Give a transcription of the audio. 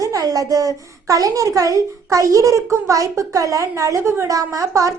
நல்லது. கலைஞர்கள் கையில் இருக்கும் வாய்ப்புகளை நழுவு விடாம பார்த்து.